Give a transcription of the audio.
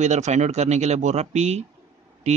इधर find out करने के लिए बोल रहा पी।